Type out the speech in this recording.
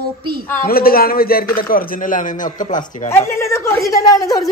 നിങ്ങളിത് കാണുമ്പോൾ വിചാരിക്കും ഇതൊക്കെ ഒറിജിനൽ ആണെന്ന്, ഒക്കെ പ്ലാസ്റ്റിക് ആണ്. അല്ലല്ല, ഇതൊക്കെ ഒറിജിനൽ ആണ്.